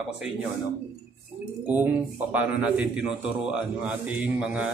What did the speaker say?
Ako sa inyo, no, kung paano natin tinuturuan yung ating mga